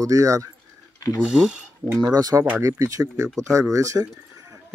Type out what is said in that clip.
বৌদি আর গুগু, অন্যরা সব আগে পিছে কেউ কোথায় রয়েছে।